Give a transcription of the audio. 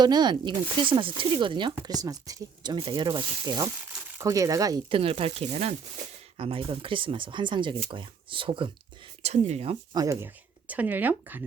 이건 크리스마스 트리거든요. 크리스마스 트리. 좀 이따 열어봐 줄게요. 거기에다가 이 등을 밝히면은 아마 이건 크리스마스 환상적일 거야. 소금, 천일염, 여기 천일염 가는.